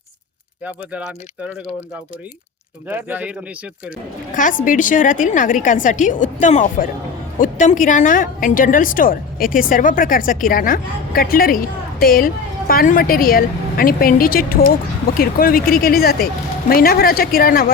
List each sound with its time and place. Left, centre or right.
0.6 s speech: centre
2.9 s speech: centre
4.4 s a woman's voice: left